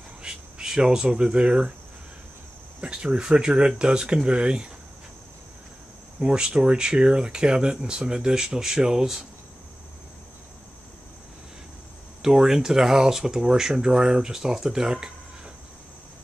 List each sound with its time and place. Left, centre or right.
0.2 s speech: centre
2.8 s speech: centre
6.1 s speech: centre
12.2 s speech: centre